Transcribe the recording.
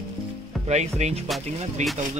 Price range பார்த்தீங்கன்னா 3000.